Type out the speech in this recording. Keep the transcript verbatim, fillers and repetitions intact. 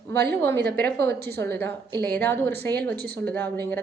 வள்ளுவம் இதை பிறப்பை வச்சு சொல்லுதா, இல்லை ஏதாவது ஒரு செயல் வச்சு சொல்லுதா அப்படிங்கிறத.